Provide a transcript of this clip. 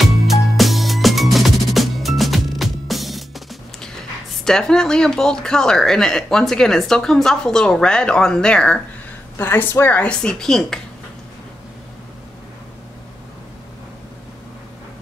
It's definitely a bold color, and once again, it still comes off a little red on there, but I swear I see pink.